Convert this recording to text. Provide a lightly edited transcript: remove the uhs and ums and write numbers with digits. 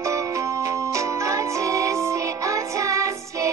A tisket, a tasket.